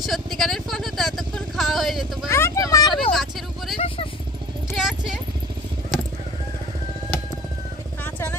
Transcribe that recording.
সত্যিকারের ফল হতো এতক্ষণ খাওয়া হয়ে যেত, যেমনভাবে গাছের উপরে উঠে আছে কাঁচা না।